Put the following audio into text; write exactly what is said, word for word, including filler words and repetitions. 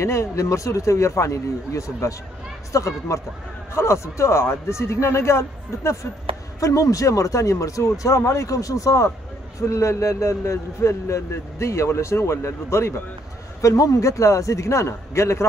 أنا للمرسول تو يرفعني ليوسف باشا. استغربت مرته، خلاص بتوع سيدي قنانه قال بتنفذ. فالمهم جاء مرة ثانية مرسول، السلام عليكم، شنو صار في ال ال ال في الدية ولا شنو ولا الضريبة؟ فالمهم قالت له سيدي قنانه قال لك.